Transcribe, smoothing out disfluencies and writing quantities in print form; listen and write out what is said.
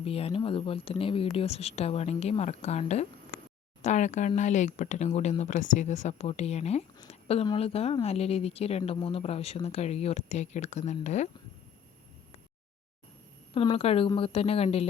ചെയ്യാനും അതുപോലെ തന്നെ വീഡിയോസ് ഇഷ്ടമാവുകയാണെങ്കിൽ മറക്കാണ്ട് താഴെ കാണുന്ന ലൈക്ക് ബട്ടണും കൂടി ഒന്ന് പ്രസ് ചെയ്ത് സപ്പോർട്ട് ചെയ്യണേ. അപ്പോൾ നമ്മളിതാ നല്ല രീതിക്ക് 2-3 പ്രാവശ്യം ഒന്ന് കഴുകി വൃത്തിയാക്കി എടുക്കുന്നുണ്ട്. അപ്പോൾ നമ്മൾ കഴുകുമ്പോൾ തന്നെ കണ്ടില്ലേ,